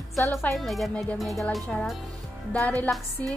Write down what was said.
Salofine, mega mega mega love shoutout. Dari Laxing,